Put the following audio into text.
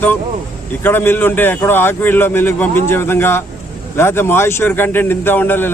ఇక్కడ మిల్లు ఉంటే ఎక్కడో ఆకివీడులో మిల్లుకు పంపించే విధంగా, లేకపోతే మాయిశ్చర్ కంటెంట్ ఇంత ఉండాలి.